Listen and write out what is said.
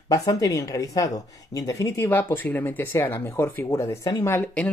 Bastante bien realizado y en definitiva posiblemente sea la mejor figura de este animal en el